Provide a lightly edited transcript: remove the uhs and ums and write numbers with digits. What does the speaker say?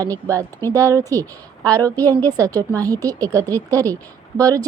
સ્થાનિક બાતમીદારોથી આરોપી અંગે સચોટ માહિતી એકત્રિત કરી ભરૂચ.